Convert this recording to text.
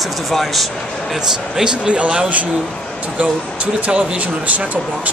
Device that basically allows you to go to the television or the set-top box.